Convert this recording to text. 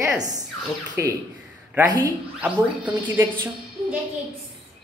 Yes, okay. Rahi আব্বু, তুমি কি দেখছো? Ninja Kids.